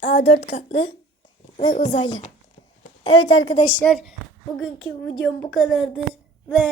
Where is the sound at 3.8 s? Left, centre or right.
Centre.